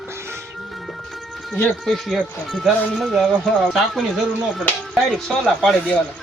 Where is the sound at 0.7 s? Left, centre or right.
Centre.